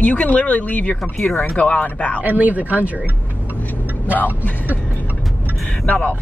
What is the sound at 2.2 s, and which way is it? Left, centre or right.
Speech, right.